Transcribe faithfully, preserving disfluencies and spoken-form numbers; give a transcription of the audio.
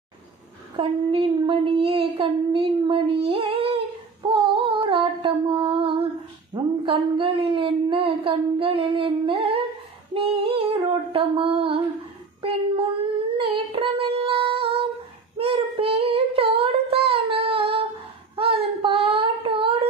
கண்ணின் மணியே கண்ணின் மணியே போராட்டமா, உன் கண்களில் என்ன கண்களில் என்ன நீரோட்டமா? பெண் முன்னேற்றமெல்லாம் வெறும் பேச்சோடு தானா, அதன் பாட்டோடு.